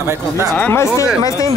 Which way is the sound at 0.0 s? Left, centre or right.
Right.